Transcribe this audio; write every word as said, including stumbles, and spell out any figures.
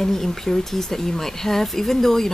Any impurities that you might have, even though, you know,